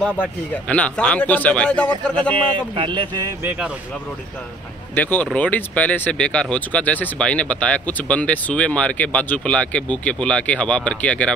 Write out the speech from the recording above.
ठीक है ना, हम खुश है भाई। पहले से बेकार हो चुका रोडीज का। देखो रोडीज पहले से बेकार हो चुका, जैसे इस भाई ने बताया कुछ बंदे सुए मार के बाजू फुला के बूके फुला के हवा भर के वगैरह।